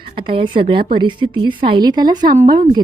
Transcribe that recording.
आता या सगळ्या परिस्थितीत सायली त्याला सांभाळून घेते.